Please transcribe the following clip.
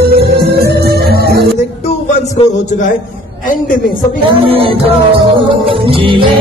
2-1 score हो चुका है। एंड में सभी।